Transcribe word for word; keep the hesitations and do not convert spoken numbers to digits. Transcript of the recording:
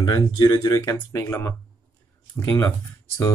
Zero zero cancel பண்ணிக்கலாமா? ஓகேங்களா? So.